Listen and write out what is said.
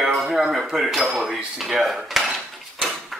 Here I'm going to put a couple of these together.